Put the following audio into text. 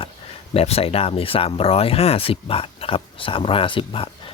แบบใส่ด้ามนี่350 บาทนะครับ350 บาท